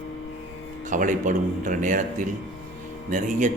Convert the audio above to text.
கவலைப்படுகின்ற நேரத்தில் நிறைய.